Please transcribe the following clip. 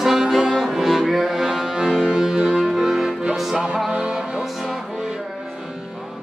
Dosahuje, dosahá, dosahuje.